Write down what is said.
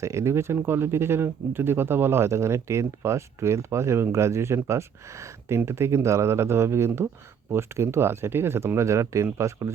Education কোয়ালিফিকেশানের যদি কথা বলা হয়, সেখানে 10th pass, 12th pass এবং গ্রাজুয়েশন পাস, তিনটেতেই কিন্তু আলাদা আলাদাভাবে কিন্তু পোস্ট কিন্তু আছে, ঠিক আছে? তোমরা যারা 10 পাস করেছো।